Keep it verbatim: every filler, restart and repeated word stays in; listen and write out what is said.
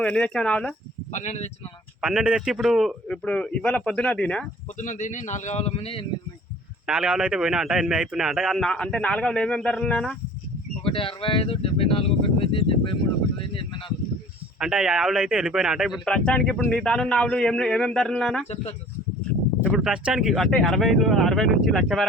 ఎన్ని తెచ్చాను ఆవులు? పన్నెండు తెచ్చినా. పన్నెండు తెచ్చి ఇప్పుడు ఇప్పుడు ఇవాళ పొద్దున దీనా? పొద్దున్న దీన్ని నాలుగు ఆవులమని ఎనిమిది ఉన్నాయి. నాలుగు ఆవులు అయితే పోయినా అంట, ఎనిమిది అవుతున్నాయి అంట. అన్న- అంటే నాలుగు ఆవులు ఏమేమి ధరలు నాన్న? ఒకటి అరవై ఐదు, డెబ్బై నాలుగు ఒకటి పోయింది, డెబ్బై మూడు ఒకటి పోయింది, ఎనభై నాలుగు ఒకటి పోయింది. అంటే ఆ ఆవులు అయితే వెళ్ళిపోయినా అంట. ఇప్పుడు ప్రస్తుతానికి ఇప్పుడు నీ దానున్న ఆవులు ఏం ఏమేమి ధరలు నాన్న? చెప్తా చెప్తా. ఇప్పుడు ప్రస్తుతానికి అంటే అరవై ఐదు అరవై నుంచి లక్ష వరకు.